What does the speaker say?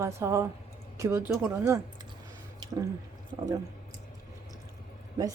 가서 기본적으로는 아주.